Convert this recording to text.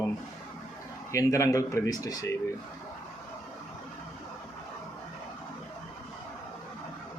எந்திரங்கள் பிரதிஷ்டை செய்து.